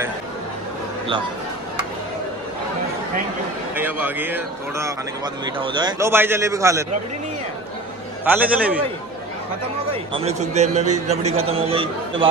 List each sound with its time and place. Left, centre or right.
3.7 s speech: centre
8.3 s a man's voice: centre
9.8 s a man's voice: right